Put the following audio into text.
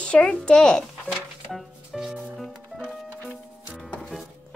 Sure did.